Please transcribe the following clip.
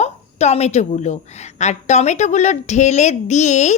টমেটোগুলো। আর টমেটোগুলো ঢেলে দিয়েই।